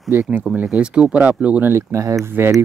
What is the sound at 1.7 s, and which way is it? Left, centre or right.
Speech, right.